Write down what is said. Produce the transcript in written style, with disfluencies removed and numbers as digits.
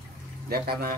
Ya karena.